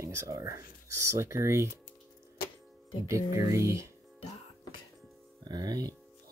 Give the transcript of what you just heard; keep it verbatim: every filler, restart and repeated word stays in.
Things are Slickery, Dickory, Dock. All right.